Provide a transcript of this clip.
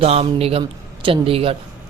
Nigam, Chandigarh.